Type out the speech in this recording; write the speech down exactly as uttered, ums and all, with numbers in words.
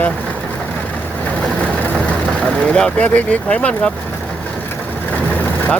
อันนี้แล้วแต่เทคนิคไขมันครับ